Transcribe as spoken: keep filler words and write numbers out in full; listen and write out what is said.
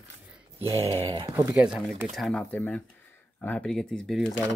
Yeah. Hope you guys are having a good time out there, man. I'm happy to get these videos out.